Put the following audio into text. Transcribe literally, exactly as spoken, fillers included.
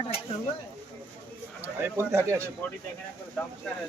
আমি প্রতি হাটে আসি।